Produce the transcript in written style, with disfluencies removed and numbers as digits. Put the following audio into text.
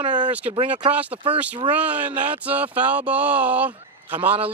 Could bring across the first run. That's a foul ball. Kamana.